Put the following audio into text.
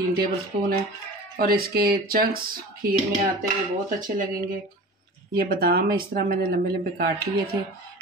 3 table spoon है और इसके चंक्स खीर में आते हुए बहुत अच्छे लगेंगे। ये बादाम है, इस तरह मैंने लंबे लंबे काट लिए थे।